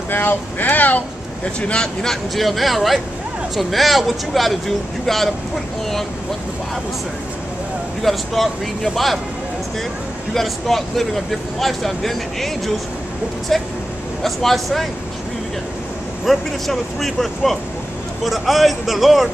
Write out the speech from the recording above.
Now that you're not in jail now, right? So now what you got to do, you got to put on what the Bible says. You got to start reading your Bible. You understand? You got to start living a different lifestyle. And then the angels will protect you. That's why I sang. Read it again. 1 Peter chapter 3, verse 12. For the eyes of the Lord